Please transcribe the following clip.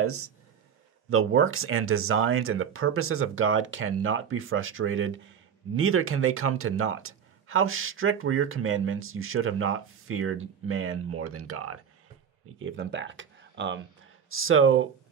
The works and designs and the purposes of God cannot be frustrated, neither can they come to naught. How strict were your commandments, you should have not feared man more than God. He gave them back. So